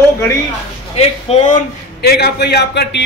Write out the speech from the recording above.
दो घड़ी, एक फोन, एक आपका ये आपका।